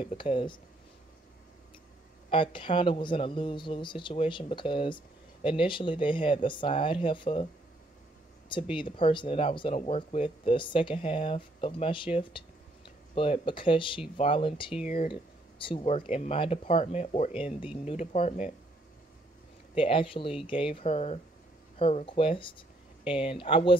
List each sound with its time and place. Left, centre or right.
0.0 s speech: left
2.2 s speech: left
8.7 s speech: left
19.8 s speech: left